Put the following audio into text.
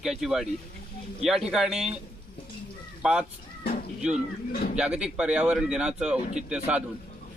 वाडी या ठिकाणी 5 जून जागतिक पर्यावरण दिनाचं औचित्य साधून.